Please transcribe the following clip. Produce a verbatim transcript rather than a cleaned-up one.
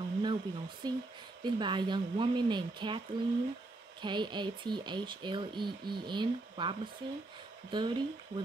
Don't know, we gonna see. This by a young woman named Kathleen, K A T H L E E N, Robinson, thirty, was